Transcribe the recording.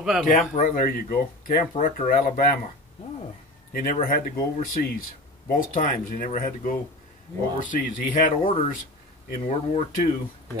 Camp Rucker, there you go. Camp Rucker, Alabama. Oh. He never had to go overseas. Both times he never had to go overseas. He had orders in World War II.